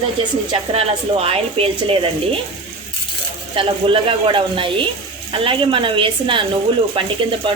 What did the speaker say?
చేసిన చక్రాలు అసలు ఆయిల్ పీల్చలేదండి, చాలా గుల్లగా కూడా ఉన్నాయి. అలాగే మనం వేసిన నువ్వులు పంటి కింద.